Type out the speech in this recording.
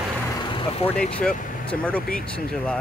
A 4-day trip to Myrtle Beach in July.